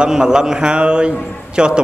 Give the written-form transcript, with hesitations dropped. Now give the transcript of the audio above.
ម្លឹងហើយចុះ។